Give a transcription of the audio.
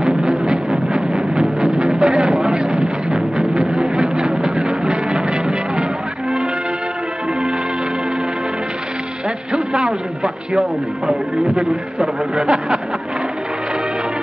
That's $2,000 you owe me. Oh, you little son of a gun.